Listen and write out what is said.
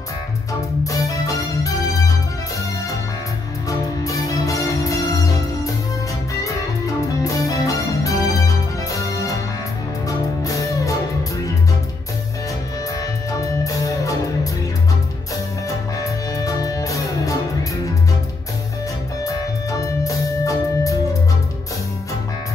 (no speech)